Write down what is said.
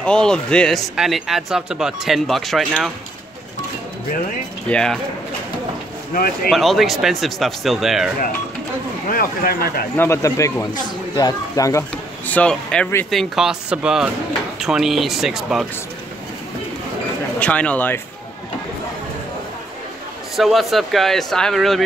All of this, and it adds up to about 10 bucks right now. Really? Yeah. No, it's But all the expensive stuff's still there. Yeah. No, because I have my bag. No, but the big ones. Yeah, 两个. So everything costs about 26 bucks. China life. So what's up, guys? I haven't really been